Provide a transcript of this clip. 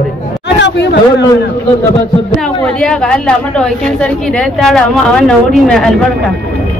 Da wannan zan gabatar da Ina godiya ga Allah madawakin sarki da ya tara mu a wannan wuri mai albarka.